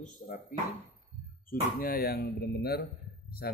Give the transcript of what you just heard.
Rapi, sudutnya yang benar-benar.